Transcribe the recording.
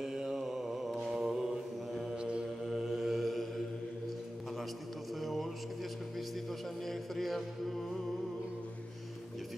Αναστήτω Θεός και διασκορπιστήτωσαν οι εχθροί αυτού.